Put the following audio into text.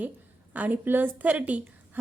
आणि प्लस 30.